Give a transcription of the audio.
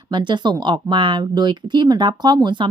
มันจะส่งออกมาโดยที่มันรับข้อมูล